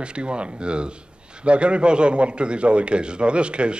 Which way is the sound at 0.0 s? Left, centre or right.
Right.